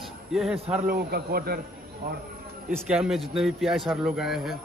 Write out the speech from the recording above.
ये है सर लोगों का क्वार्टर और इस कैंप में जितने भी PI sir लोग आए हैं।